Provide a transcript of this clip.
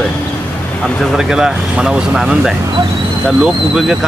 आमच्यासारख्याला मनापासून आनंद आहे. त्या लोकउपयोगी.